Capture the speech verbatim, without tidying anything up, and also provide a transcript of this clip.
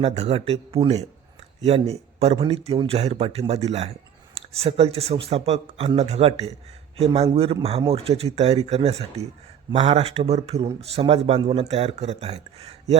धगाटे, पुणे यांनी परभणीत येऊन जाहीर पाठिंबा दिला आहे. सकलचे संस्थापक अण्णा धगाटे हे मांगवीर महामोर्चाची तयारी करण्यासाठी महाराष्ट्रभर फिरून समाज बांधवांना तयार करत आहेत. या.